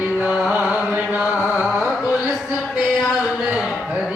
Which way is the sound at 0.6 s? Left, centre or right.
Right.